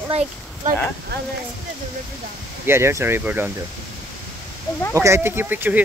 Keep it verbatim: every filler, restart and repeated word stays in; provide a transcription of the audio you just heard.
Like, like Huh? other. There's a river down. Yeah, there's a river down there. Is that Okay, I take you picture here.